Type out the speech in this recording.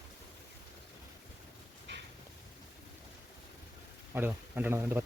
അവിടെ രണ്ടെണ്ണം, രണ്ട്.